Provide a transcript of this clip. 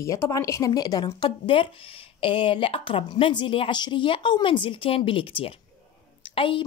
طبعا إحنا بنقدر نقدر لأقرب منزلة عشرية أو منزلتين بالكتير. أي.